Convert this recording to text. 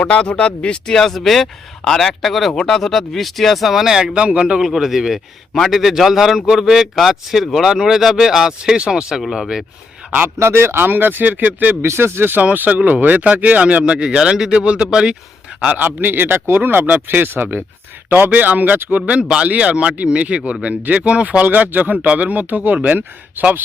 হঠাৎ হঠাৎ বৃষ্টি আসবে, আর একটা করে হঠাৎ হঠাৎ বৃষ্টি আসা মানে একদম গন্ডগোল করে দিবে, মাটিতে জল ধারণ করবে, গাছের গোড়া নড়ে যাবে, আর সেই সমস্যাগুলো হবে। আপনাদের আম গাছের ক্ষেত্রে বিশেষ যে সমস্যাগুলো হয়ে থাকে আমি আপনাকে গ্যারান্টি দিয়ে বলতে পারি। আর আপনি এটা করুন, আপনার ফ্রেশ হবে। টবে আম গাছ করবেন, বালি আর মাটি মেখে করবেন। যে কোনো ফল গাছ যখন টবের মধ্যে করবেন সব।